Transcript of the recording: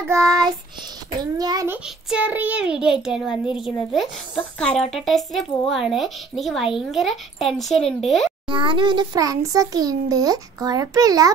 Guys, ഞാൻ ചെറിയ video ആയിട്ടാണ് വന്നിരിക്കുന്നത്. അപ്പോൾ കരോട്ട ടെസ്റ്റിന് പോവാണ്. എനിക്ക് ഭയങ്കര ടെൻഷൻ ഉണ്ട്. ഞാനും എന്റെ ഫ്രണ്ട്സൊക്കെ ഉണ്ട്. കുഴപ്പമില്ല.